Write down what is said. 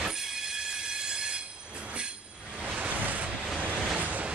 (no speech)